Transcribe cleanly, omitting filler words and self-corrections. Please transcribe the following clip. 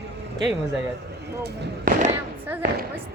કેવી મજા આવી? બહુ મજા. આમ સજાઈ મસ્ત.